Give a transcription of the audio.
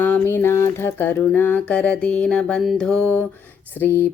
Swaminatha Karunakara దీనబంధో Shri.